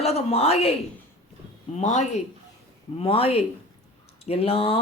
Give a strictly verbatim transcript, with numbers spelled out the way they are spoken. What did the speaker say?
உலகம் மாயை, மாயை, மாயை எல்லாம்.